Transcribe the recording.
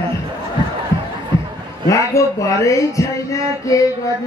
उहाँको भरै छैन, के गर्ने।